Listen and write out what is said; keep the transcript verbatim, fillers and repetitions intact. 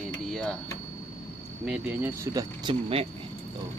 Media, medianya sudah jemek tuh.